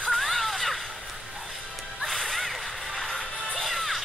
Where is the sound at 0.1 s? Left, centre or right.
Centre.